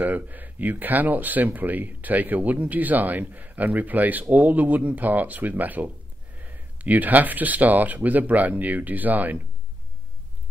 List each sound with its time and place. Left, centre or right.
0.0 s speech: right